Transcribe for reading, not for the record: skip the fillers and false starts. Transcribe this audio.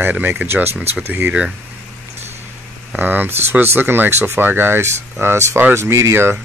I had to make adjustments with the heater. This is what it's looking like so far, guys. As far as media,